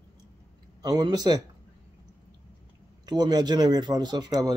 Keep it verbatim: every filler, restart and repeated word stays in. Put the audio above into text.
And when I say to what me I generate from the subscriber.